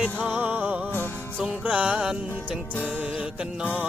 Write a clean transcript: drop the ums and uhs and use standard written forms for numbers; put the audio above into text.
ท้อ สงกรานต์จั่งเจอกันน้อ